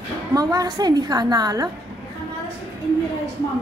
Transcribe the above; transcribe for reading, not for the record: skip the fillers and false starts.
Maar waar zijn die garnalen? De garnalen zitten in die rijstmand.